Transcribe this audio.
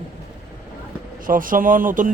সবসময় নতুন।